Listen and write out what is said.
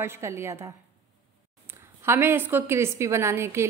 Wash कर लिया था। हमें इसको क्रिस्पी बनाने के